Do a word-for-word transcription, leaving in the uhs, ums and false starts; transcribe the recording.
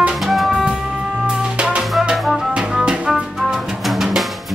(no speech)